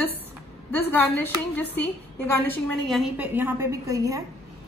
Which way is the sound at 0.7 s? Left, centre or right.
Centre.